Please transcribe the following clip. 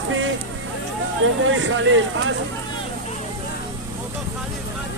Бобои Халил аз.